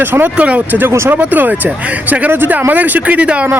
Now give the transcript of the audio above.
সনদ করা হচ্ছে, যে ঘোষণাপত্র হয়েছে, সেখানে যদি আমাদের স্বীকৃতি দেওয়া না।